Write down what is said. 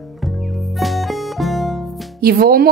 E vou